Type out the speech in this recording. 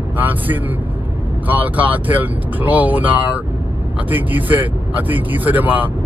And sitting call Kartel clown, or I think he said them a